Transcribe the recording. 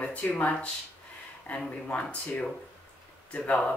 With too much, and we want to develop.